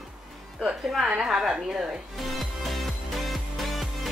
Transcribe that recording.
เกิดขึ้นมานะคะแบบนี้เลย